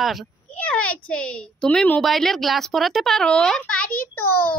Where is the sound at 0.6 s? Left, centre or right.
Centre.